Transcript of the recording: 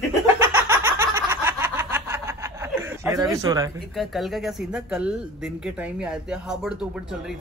शेर अभी सो रहा है। कल का क्या सीन था, कल दिन के टाइम ही आए थे, हाबड़ तोबड़ चल रही।